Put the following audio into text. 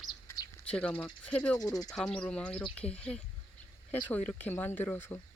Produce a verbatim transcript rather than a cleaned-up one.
제가 막 새벽으로 밤으로 막 이렇게 해, 해서 이렇게 만들어서.